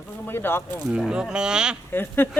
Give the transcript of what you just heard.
เพิ่นก็บ่อยู่ดอก ลูกแม่